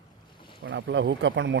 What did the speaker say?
पण आपला हुक आपण.